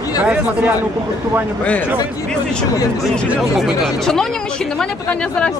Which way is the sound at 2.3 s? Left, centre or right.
Centre.